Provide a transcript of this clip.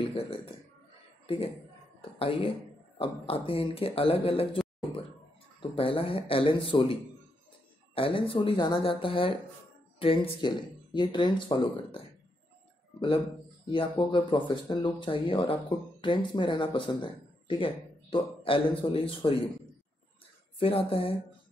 कर रहे थे, ठीक है। तो आइए अब आते हैं इनके अलग अलग जो ऊपर। तो पहला है एलन सोली। एलन सोली जाना जाता है ट्रेंड्स के लिए, ये ट्रेंड्स फॉलो करता है। मतलब ये आपको अगर प्रोफेशनल लुक चाहिए और आपको ट्रेंड्स में रहना पसंद है, ठीक है, तो Allen Solly is for you. फिर आता है।